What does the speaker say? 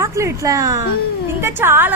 చాక్లెట్లా? ఇంకా చాలా.